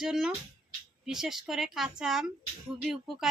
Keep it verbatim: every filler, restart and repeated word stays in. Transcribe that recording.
জন্য বিশেষ করে কাঁচা আম খুবই উপকারী।